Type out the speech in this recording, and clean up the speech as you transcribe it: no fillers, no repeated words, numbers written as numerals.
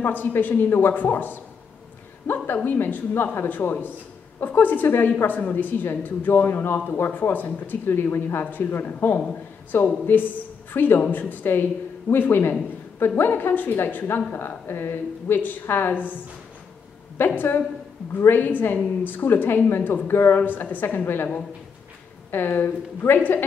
Participation in the workforce. Not that women should not have a choice. Of course, it's a very personal decision to join or not the workforce, and particularly when you have children at home. So this freedom should stay with women. But when a country like Sri Lanka, which has better grades and school attainment of girls at the secondary level, greater